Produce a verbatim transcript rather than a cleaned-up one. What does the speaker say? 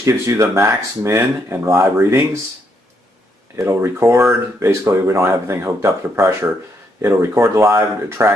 Gives you the max, min, and live readings. It'll record, basically we don't have anything hooked up to pressure. It'll record the live track.